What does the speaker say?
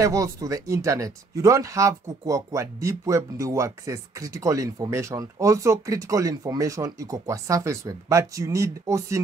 Levels to the internet. You don't have kukua kwa deep web ndio access critical information. Also, critical information iko kwa surface web, but you need OSINT.